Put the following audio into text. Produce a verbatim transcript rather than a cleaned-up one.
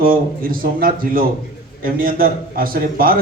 તો ગીર સોમનાથ જિલ્લો, એમની અંદર આશરે બાર.